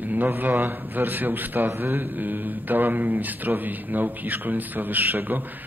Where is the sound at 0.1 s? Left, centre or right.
Right.